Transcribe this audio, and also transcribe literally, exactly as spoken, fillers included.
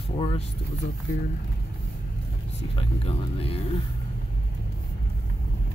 Forest was up here. See if I can go in there.